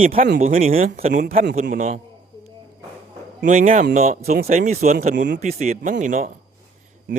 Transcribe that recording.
นี่พันธุ์บ่หือนี่หือขนุนพันธุ์เพิ่นบ่เนาะ หน่วยงามเนาะสงสัยมีสวนขนุนพิเศษมั้งนี่เนาะ